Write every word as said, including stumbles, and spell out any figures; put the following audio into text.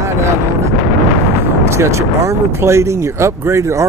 Out on it. It's got your armor plating, your upgraded armor.